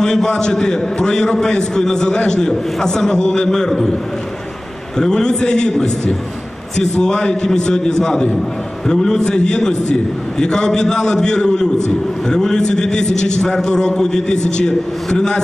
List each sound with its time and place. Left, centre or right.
0.0 s a man's voice: centre
4.9 s a man's voice: centre